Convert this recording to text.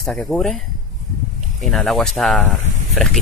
Esta que cubre. Y nada, el agua está fresquita.